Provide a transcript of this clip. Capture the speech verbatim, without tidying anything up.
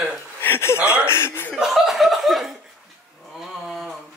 Huh? Um.